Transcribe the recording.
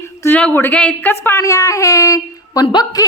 तुझ्या गुडघ्या इतकंच पाणी आहे, पण बघ की.